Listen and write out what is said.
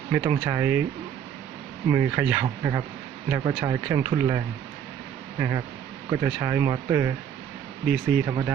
ไม่ต้องใช้ มือเขย่านะครับ แล้วก็ใช้เครื่องทุ่นแรง นะครับ ก็จะใช้มอเตอร์ DC ธรรมดา